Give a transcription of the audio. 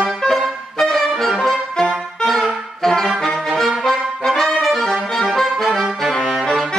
(no speech)